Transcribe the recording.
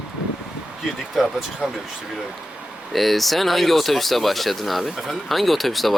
Girdik daha da çıkamıyoruz işte bir ay. Sen hangi Hayırlısı, otobüste hakkımızda. başladın abi? Efendim? Hangi otobüste